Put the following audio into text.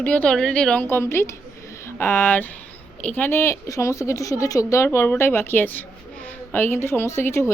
স্টুডিওতে অলরেডি রং কমপ্লিট, আর এখানে সমস্ত কিছু শুধু চোখ দেওয়ার পর্বটাই বাকি আছে, বাকি কিন্তু সমস্ত কিছু হয়ে।